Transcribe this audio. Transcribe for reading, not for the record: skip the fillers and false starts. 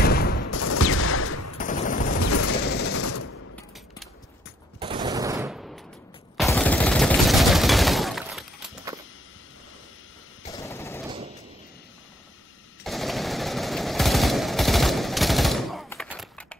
(no speech)